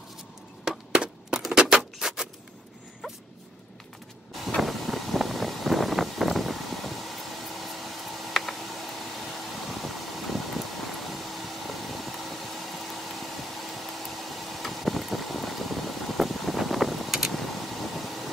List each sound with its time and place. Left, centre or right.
0.7 s chop: centre
1.4 s a sound: centre
4.6 s vehicle: centre